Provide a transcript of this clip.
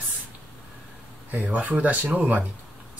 和風だしのうまみ。